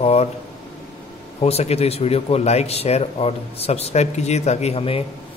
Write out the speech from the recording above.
और हो सके तो इस वीडियो को लाइक, शेयर और सब्सक्राइब कीजिए ताकि हमें।